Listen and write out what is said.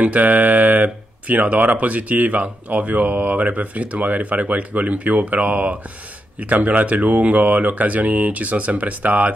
Fino ad ora positiva, ovvio avrei preferito magari fare qualche gol in più, però il campionato è lungo, le occasioni ci sono sempre state.